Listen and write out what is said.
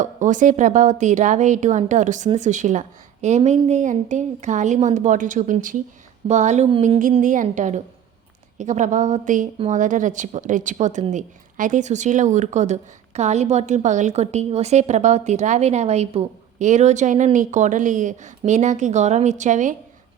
ఓసే ప్రభావతి రావే ఇటు అంటూ అరుస్తుంది సుశీల. ఏమైంది అంటే ఖాళీ మందు బాటిల్ చూపించి బాలు మింగింది అంటాడు. ఇక ప్రభావతి మొదట రెచ్చిపోతుంది. అయితే సుశీల ఊరుకోదు. ఖాళీ బాటిల్ పగలకొట్టి ఓసే ప్రభావతి రావే నా వైపు, ఏ రోజు అయినా నీ కోడలి మీనాకి గౌరవం ఇచ్చావే?